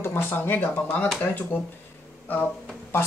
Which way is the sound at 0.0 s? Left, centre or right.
Left.